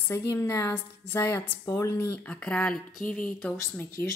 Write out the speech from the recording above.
17, zajac poľný a králik divý, to už sme tiež.